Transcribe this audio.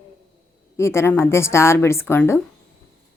ಈ ಥರ ಮಧ್ಯೆ ಸ್ಟಾರ್ ಬಿಡಿಸ್ಕೊಂಡು.